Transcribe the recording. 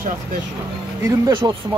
25 25-30 manat.